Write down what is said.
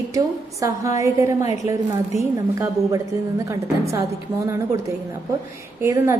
ഏറ്റവും സഹായകരമായിട്ടുള്ള ഒരു നദി നമുക്ക് ആ ഭൂപടത്തിൽ നിന്ന് കണ്ടെത്താൻ സാധിക്കുമോ എന്നാണ് കൊടുത്തിരിക്കുന്നത്. അപ്പോൾ ഏത് നദി?